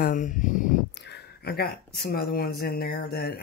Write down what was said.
I got some other ones in there that